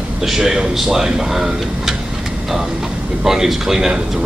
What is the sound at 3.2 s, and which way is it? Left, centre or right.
Speech, centre.